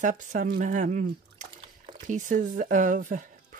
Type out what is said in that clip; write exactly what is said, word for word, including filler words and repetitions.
Up some um, pieces of